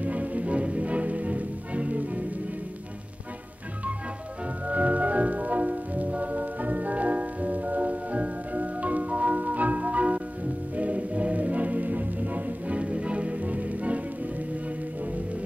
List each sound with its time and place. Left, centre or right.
0.0 s music: right
4.6 s music: right